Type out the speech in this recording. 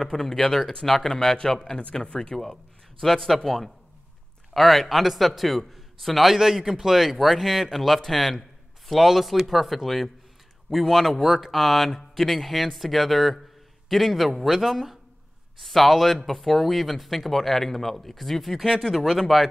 To put them together, it's not going to match up and it's going to freak you out. So that's step one. All right, on to step two. So now that you can play right hand and left hand flawlessly, perfectly, we want to work on getting hands together, getting the rhythm solid before we even think about adding the melody. Because if you can't do the rhythm by